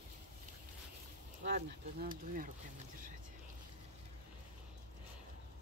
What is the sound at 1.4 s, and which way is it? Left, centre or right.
Speech, right.